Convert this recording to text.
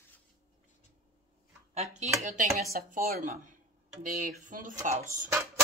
Aqui eu tenho essa forma de fundo falso.